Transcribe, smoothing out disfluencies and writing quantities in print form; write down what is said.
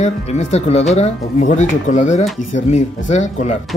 En esta coladora, o mejor dicho coladera, y cernir, o sea, colar.